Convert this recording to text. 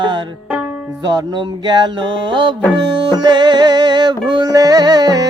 জনম গেল ভুলে ভুলে।